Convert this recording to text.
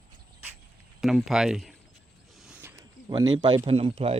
พนมไพร วันนี้ไปพนมไพร